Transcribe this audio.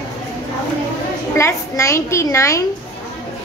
Plus 99.